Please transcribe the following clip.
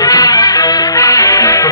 (no speech)